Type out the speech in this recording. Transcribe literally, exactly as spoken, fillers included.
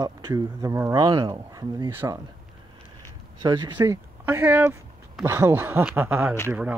Up to the Murano from the Nissan. So as you can see, I have a lot of different